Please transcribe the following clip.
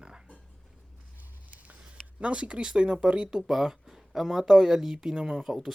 Nang si Kristo ay naparito pa, ang mga tao ay alipin ng mga kautusan.